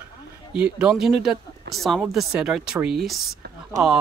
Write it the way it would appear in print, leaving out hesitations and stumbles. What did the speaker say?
Don't you know that some of the cedar trees